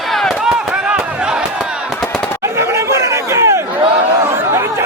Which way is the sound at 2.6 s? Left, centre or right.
Right.